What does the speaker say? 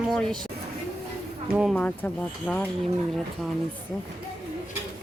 Mor, yeşil. Normal tabaklar 20 lira tanesi.